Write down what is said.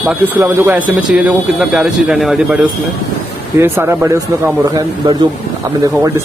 बाकी उसके अलावा देखो ऐसे में चाहिए, देखो कितना प्यारी चीज रहने वाली है बड़े उसमें, ये सारा बड़े उसमें काम हो रखा है। बट जो आपने देखा होगा।